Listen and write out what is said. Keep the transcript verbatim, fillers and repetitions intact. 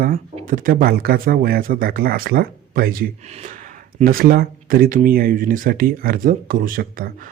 तर त्या बालकाचा वयाचा दाखला असला पाहिजे. नसला तरी तुम्ही या योजनेसाठी अर्ज करू शकता.